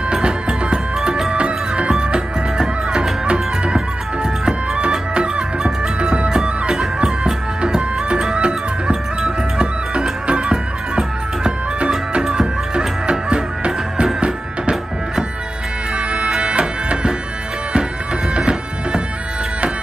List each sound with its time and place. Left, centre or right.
0.1 s music: right
0.9 s music: centre
1.3 s music: right
16.3 s music: centre
16.5 s music: right
18.3 s music: right